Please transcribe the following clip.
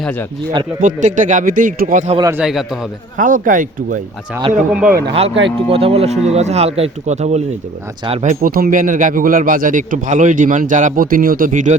হাজার। আর প্রত্যেকটা গাবিতেই একটু কথা বলার জায়গা তো হবে। হালকা একটু ভাই। আচ্ছা, আর সেরকম ভাবে না, হালকা একটু কথা বলার সুযোগ আছে, হালকা একটু কথা বলে নিতে পারবে। আচ্ছা, আর ভাই প্রথম বিয়ানের গাভিগুলার বাজারে একটু ভালোই ডিমান্ড, যারা প্রতিনিয়ত ভিডিও।